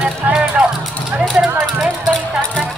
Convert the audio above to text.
パレード、それぞれのイベントに参加。